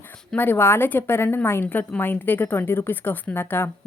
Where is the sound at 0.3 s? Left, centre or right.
Left.